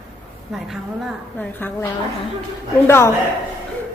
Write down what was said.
หลายครั้งแล้วล่ะ หลายครั้งแล้วนะคะลุงดอก